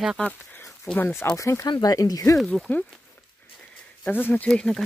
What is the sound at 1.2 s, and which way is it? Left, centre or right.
Speech, left.